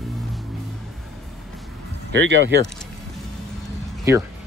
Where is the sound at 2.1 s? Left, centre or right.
Right.